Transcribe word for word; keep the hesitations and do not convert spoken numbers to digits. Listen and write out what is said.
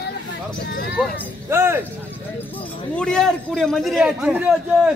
கூடியா இருக்கக்கூடிய மந்திரியாச்சு. மந்திரியாச்சு.